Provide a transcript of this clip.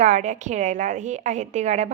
गाड्या खेळायला. हे आहेत ते गाड्या.